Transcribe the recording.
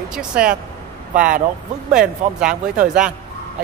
Chiếc xe và nó vững bền form dáng với thời gian.